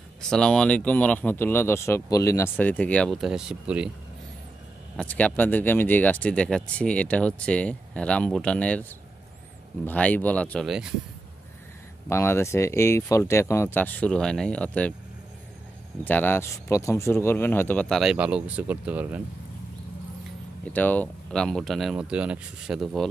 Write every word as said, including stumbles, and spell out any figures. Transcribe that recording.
আসসালামু আলাইকুম রহমতুল্লাহ। দর্শক, পল্লী নার্সারি থেকে আবু তাহের শিবপুরি। আজকে আপনাদেরকে আমি যে গাছটি দেখাচ্ছি এটা হচ্ছে রামবুটানের ভাই বলা চলে। বাংলাদেশে এই ফলটি এখনও চাষ শুরু হয় নাই, অতএব যারা প্রথম শুরু করবেন হয়তোবা তারাই ভালো কিছু করতে পারবেন। এটাও রামবুটানের মতোই অনেক সুস্বাদু ফল।